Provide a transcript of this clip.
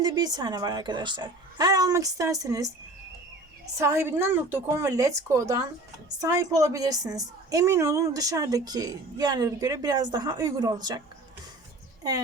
Bir tane var arkadaşlar. Eğer almak isterseniz sahibinden.com ve Letgo'dan sahip olabilirsiniz. Emin olun, dışarıdaki yerlere göre biraz daha uygun olacak.